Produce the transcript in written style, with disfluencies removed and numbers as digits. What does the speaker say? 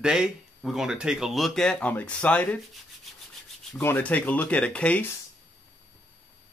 Today, we're going to take a look at, I'm excited, we're going to take a look at a case.